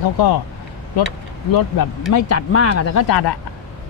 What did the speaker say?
เขาก็ รสแบบไม่จัดมากอะแต่ก็จัดอะ